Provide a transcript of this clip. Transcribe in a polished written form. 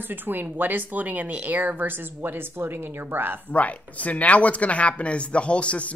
Between what is floating in the air versus what is floating in your breath. Right. So now what's going to happen is the whole system